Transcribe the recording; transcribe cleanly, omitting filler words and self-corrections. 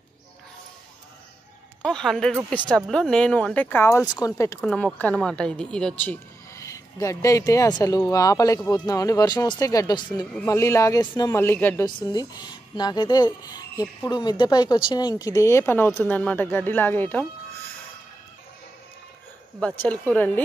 100 rupees టబ్లో నేను అంటే కావాల్సుకొని పెట్టుకున్న మొక్క అనమాట ఇది. ఇది వచ్చి గడ్డ అయితే అసలు ఆపలేకపోతున్నాం అండి. వర్షం వస్తే గడ్డ వస్తుంది, మళ్ళీ లాగేస్తున్నాం, మళ్ళీ గడ్డ వస్తుంది. నాకైతే ఎప్పుడు మిద్దె పైకి వచ్చినా ఇంక ఇదే పని అవుతుంది అనమాట, గడ్డి లాగేయటం. బచ్చల కూర అండి.